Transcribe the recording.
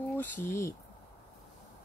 少し。